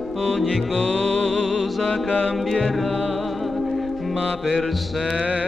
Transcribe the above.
Ogni cosa cambierà, ma per sempre.